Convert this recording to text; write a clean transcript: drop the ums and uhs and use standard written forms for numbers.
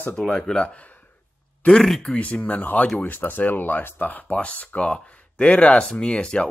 Tässä tulee kyllä törkyisimmän hajuista sellaista paskaa. Teräsmies ja